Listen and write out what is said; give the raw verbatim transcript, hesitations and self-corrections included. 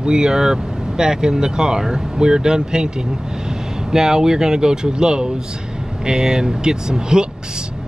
We are back in the car. We are done painting. Now we are gonna go to Lowe's and get some hooks.